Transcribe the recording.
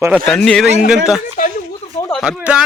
வர தண்ணி ஏதோ இங்க அத்தான்.